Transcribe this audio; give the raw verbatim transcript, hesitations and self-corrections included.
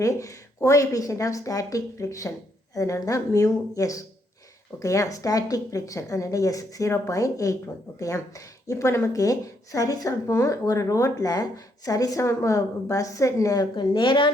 Coefficient of static friction, அதனால தான் mu S, ஓகேயா? ஸ்டாட்டிக் ஃப்ரிக்ஷன், அதனால் S zero point eight one, ஓகேயா? இப்போ நமக்கு சரிசமம் ஒரு ரோட்டில் சரிசம பஸ்ஸு நேரான.